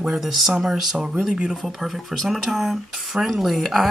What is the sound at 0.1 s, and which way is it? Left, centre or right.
Speech, centre.